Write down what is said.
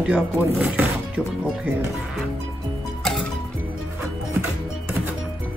丢到锅里面去炒就 OK 了。